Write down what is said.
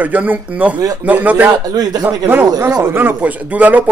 Yo no tengo. Luis, déjame que lo dude. No, pues dúdalo.